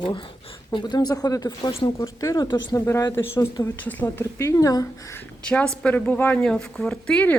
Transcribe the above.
Ми будемо заходити в кожну квартиру, тож набирайте 6 числа терпіння. Час перебування в квартирі.